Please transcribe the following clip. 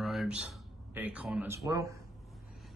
Robes aircon as well.